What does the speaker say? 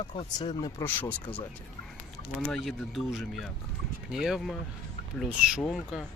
Це не про що сказати. Вона їде дуже м'яко. Пневма, плюс шумка.